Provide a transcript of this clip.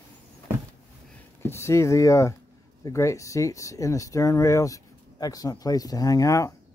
You can see the great seats in the stern rails. Excellent place to hang out.